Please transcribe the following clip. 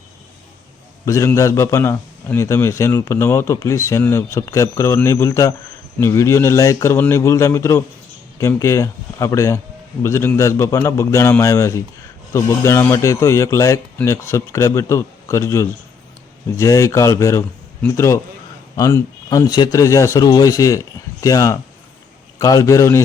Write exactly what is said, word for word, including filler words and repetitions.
બજરંગદાસ બાપાના. અને તમે ચેનલ પર નવા હો તો પ્લીઝ ચેનલને સબસ્ક્રાઈબ કરવાનું નહીં ભૂલતા અને વિડીયોને લાઇક કરવાનું નહીં ભૂલતા મિત્રો, કેમ કે આપણે બજરંગદાસ બાપાના બગદાણામાં આવ્યા છીએ, તો બગદાણા માટે તો એક લાઇક અને એક સબસ્ક્રાઈબર તો કરજો જ. જય કાળ ભૈરવ. મિત્રો, અન્ન અન્ન ક્ષેત્ર જ્યાં શરૂ હોય છે ત્યાં કાળ ભૈરવની.